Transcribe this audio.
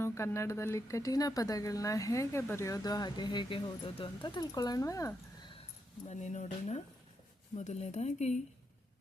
ಕನ್ನಡದಲ್ಲಿ ಕಠಿಣ ಪದಗಳನ್ನ ಹೇಗೆ ಬರೆಯೋದು ಹಾಗೆ ಹೇಗೆ ಓದೋದು ಅಂತ ತಿಳ್ಕೊಳ್ಳೋಣವಾ? ಬನ್ನಿ ನೋಡೋಣ. ಮೊದಲನೇದಾಗಿ.